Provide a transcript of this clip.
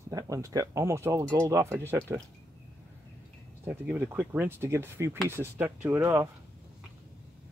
That one's got almost all the gold off. I just have to give it a quick rinse to get a few pieces stuck to it off.